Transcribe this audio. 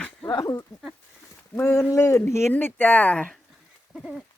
ลอง มื่นลื่นหินนี่จ้า